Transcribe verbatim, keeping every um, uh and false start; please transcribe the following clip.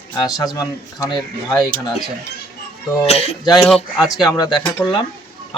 সাজমান খানের ভাই এখানে আছেন। তো যাই হোক, আজকে আমরা দেখা করলাম।